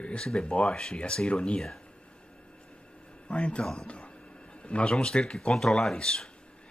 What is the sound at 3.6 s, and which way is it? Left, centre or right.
Speech, centre.